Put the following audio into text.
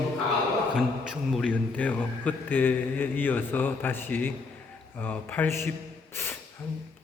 건축물이었는데요. 그때에 이어서 다시 80, 한